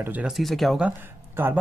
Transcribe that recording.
हो जाएगा। सी से क्या होगा? कार्बा।